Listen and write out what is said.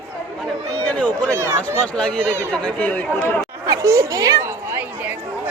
মানে কি জানি ওপরে ঘাস ফাস লাগিয়ে রেখেছে নাকি ওই কচুর।